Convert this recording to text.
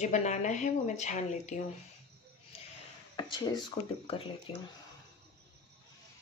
जो बनाना है वो मैं छान लेती हूँ, अच्छे से इसको डिप कर लेती हूँ।